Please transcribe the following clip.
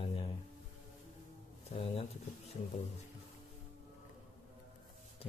Caranya cukup simpel.